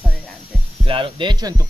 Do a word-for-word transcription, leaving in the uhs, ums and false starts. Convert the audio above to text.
Adelante. Claro, de hecho en tu